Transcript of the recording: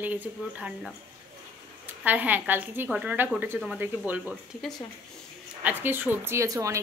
লেগেছে পুরো ঠান্ডা। আর হ্যাঁ, কালকে কি ঘটনাটা ঘটেছে তোমাদেরকে বলবো, ঠিক আছে? আজকে সবজি আছে অনেক।